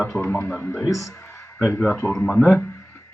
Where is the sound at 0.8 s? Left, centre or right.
Left.